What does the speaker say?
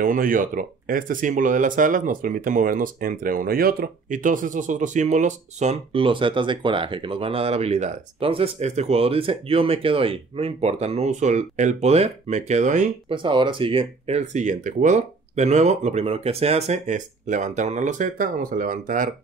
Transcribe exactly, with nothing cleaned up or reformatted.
Uno y otro. Este símbolo de las alas nos permite movernos entre uno y otro. Y todos estos otros símbolos son losetas de coraje que nos van a dar habilidades. Entonces este jugador dice, yo me quedo ahí, no importa, no uso el, el poder, me quedo ahí. Pues ahora sigue el siguiente jugador. De nuevo, lo primero que se hace es levantar una loseta. Vamos a levantar